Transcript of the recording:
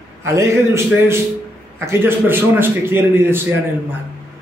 Aleje de ustedes aquellas personas que quieren y desean el mal.